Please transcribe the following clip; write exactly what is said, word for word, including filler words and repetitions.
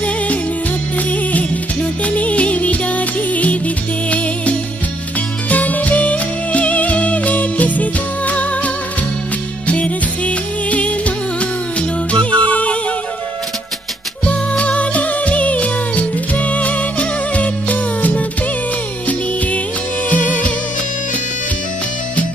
රෑන අතරේ නොදැනේවි ඩා ජීවිතේ. තනි වී නෑ කිසිදා පෙරසේ මා ලොවේ. බාලලියන් රෑන එකම පේලියේ.